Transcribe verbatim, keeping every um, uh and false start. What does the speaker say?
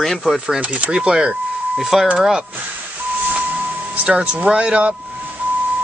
Input for M P three player. We fire her up. Starts right up.